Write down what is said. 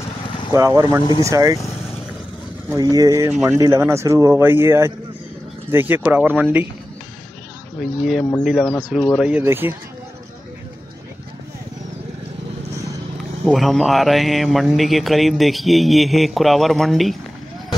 कुरावर मंडी की साइड। ये मंडी लगना शुरू हो गई है आज। देखिए कुरावर मंडी, ये मंडी लगना शुरू हो रही है देखिए। और हम आ रहे हैं मंडी के करीब। देखिए ये है कुरावर मंडी।